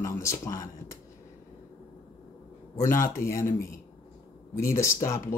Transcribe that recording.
On this planet. We're not the enemy. We need to stop